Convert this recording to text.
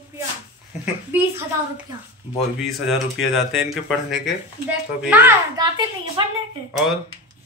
20,000 रुपया। 20,000 रुपया जाते हैं इनके पढ़ने के। तो ना जाते नहीं है पढ़ने के। और?